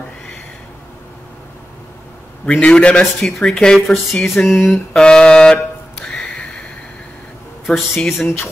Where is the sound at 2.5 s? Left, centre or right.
Centre.